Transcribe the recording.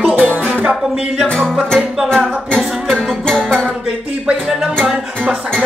Buo, kapamilya, kapatid, mga kapuso't kadugo. Barangay tibay na naman, basag.